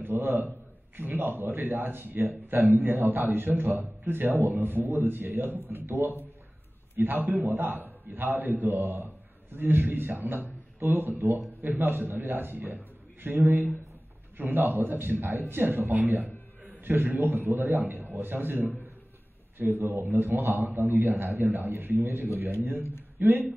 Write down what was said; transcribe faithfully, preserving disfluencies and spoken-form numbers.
择了志同道合这家企业，在明年要大力宣传。之前我们服务的企业也很多，比它规模大的，比它这个资金实力强的都有很多。为什么要选择这家企业？是因为志同道合在品牌建设方面确实有很多的亮点。我相信这个我们的同行当地电视台店长也是因为这个原因，因为。